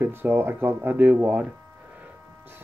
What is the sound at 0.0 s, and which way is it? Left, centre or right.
Speech, right.